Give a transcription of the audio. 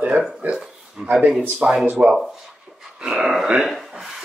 There. I think it's fine as well. All right.